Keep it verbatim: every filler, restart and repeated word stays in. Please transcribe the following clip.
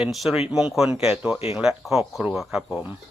เป็นสิริมงคลแก่ตัวเองและครอบครัวครับผม